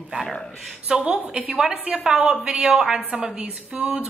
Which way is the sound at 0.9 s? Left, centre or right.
Centre.